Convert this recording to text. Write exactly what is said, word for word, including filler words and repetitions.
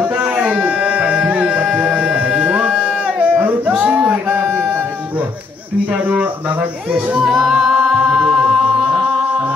সদায় কান্দি কান্দি নাথাকিব আৰু খুচি হৈ কেনে নাথাকিব। দুইটাটো আমাক ফেচ থাকিব।